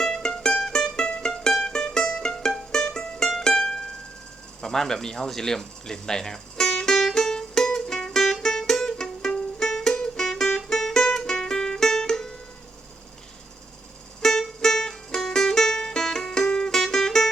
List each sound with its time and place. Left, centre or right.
0.0 s music: centre
4.6 s a sound: centre
9.3 s music: centre
14.2 s music: centre